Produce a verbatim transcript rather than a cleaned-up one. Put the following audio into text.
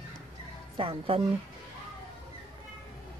Giảm phần.